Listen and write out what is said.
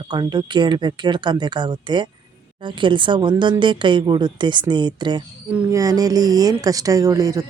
ಕೊಂಡು ಕೇಳ್ಕೊಬೇಕಾಗುತ್ತೆ. ಕೆಲಸ ಒಂದೊಂದೇ ಕೈಗೂಡುತ್ತೆ ಸ್ನೇಹಿತರೆ. ನಿಮ್ಮ ಮನೇಲಿ ಏನು ಕಷ್ಟಗಳಿರುತ್ತೆ.